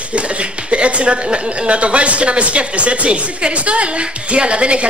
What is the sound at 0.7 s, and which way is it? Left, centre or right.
Speech, right.